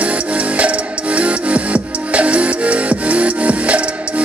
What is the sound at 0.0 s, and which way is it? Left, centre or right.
Music, right.